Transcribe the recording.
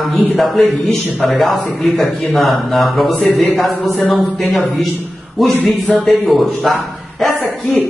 O link da playlist, tá legal? Você clica aqui para você ver, caso você não tenha visto os vídeos anteriores, tá? Essa aqui